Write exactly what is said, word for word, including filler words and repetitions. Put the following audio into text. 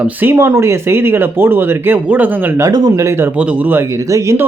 சீமானுடைய செய்திகளை போடுவதற்கே ஊடகங்கள் நடுங்கும் நிலை தற்போது உருவாகி இருக்கு. இந்த.